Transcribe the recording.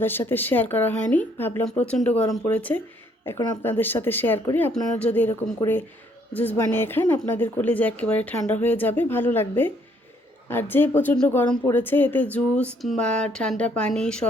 সাথে শেয়ার করা হয়নি। ভাবলাম প্রচণ্ড গরম পড়েছে, এখন আপনাদের সাথে শেয়ার করি। আপনারা যদি এরকম করে জুস বানিয়ে খান, আপনাদের কলিজা একেবারে ঠান্ডা হয়ে যাবে, ভালো লাগবে। আর যে প্রচণ্ড গরম পড়েছে, এতে জুস বা ঠান্ডা পানি।